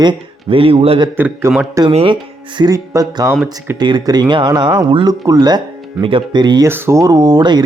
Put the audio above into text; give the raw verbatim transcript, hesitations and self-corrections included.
வெளி உலகத்திற்கு மட்டுமே சிரிப்பை காமிச்சுக்கிட்டு இருக்கிறீங்க. ஆனால் உள்ளுக்குள்ள மிகப்பெரிய சோர்வோடு.